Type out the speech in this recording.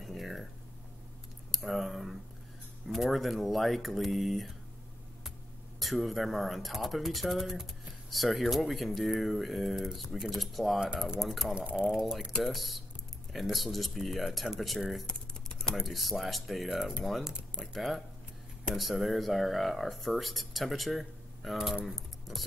Here. More than likely, two of them are on top of each other. So here what we can do is we can just plot 1 comma all like this, and this will just be temperature. I'm going to do slash theta 1 like that. And so there's our first temperature. Let's